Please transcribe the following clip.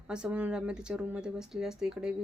असं म्हणून रम्या तिच्या रूममध्ये बसलेली असते. इकडे.